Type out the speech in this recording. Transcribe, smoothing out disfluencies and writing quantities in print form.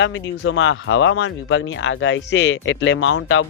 આગામી દિવસોમાં હવામાન વિભાગની આગાહી છે, એટલે માઉન્ટ આબુ.